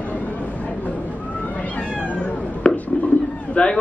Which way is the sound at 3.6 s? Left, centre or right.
Left.